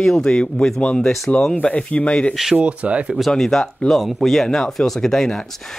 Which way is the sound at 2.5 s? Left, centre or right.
Right.